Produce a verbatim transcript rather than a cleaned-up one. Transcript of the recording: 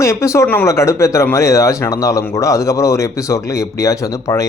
Episode நம்மளை கடுப்பேற்றுற மாதிரி ஏதாச்சும் நடந்தாலும் கூட அதுக்கப்புறம் ஒரு எபிசோடில் எப்படியாச்சும் வந்து பழைய.